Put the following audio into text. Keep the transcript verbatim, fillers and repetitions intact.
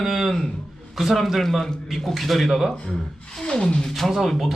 그 사람들만 믿고 기다리다가 음. 뭐 장사 못.